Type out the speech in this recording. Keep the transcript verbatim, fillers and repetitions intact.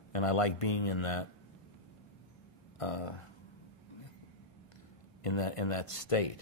And I like being in that, uh, in that, in that state.